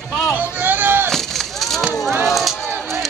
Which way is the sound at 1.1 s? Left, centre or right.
Centre.